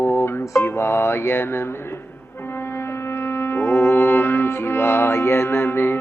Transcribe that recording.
ஓம் சிவாய நம. ஓம் சிவாய நம.